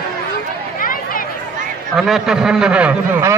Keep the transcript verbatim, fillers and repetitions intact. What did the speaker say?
আমি একটা ফুল দেবো।